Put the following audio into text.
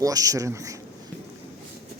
Площа Ринок.